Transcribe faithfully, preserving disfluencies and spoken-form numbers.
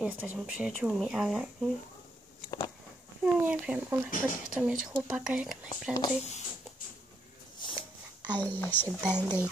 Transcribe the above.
Jesteśmy przyjaciółmi, ale mm, nie wiem, on chyba nie chce mieć chłopaka jak najprędzej. Ale ja się będę.